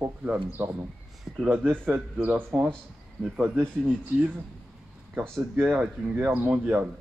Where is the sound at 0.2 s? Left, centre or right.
Right.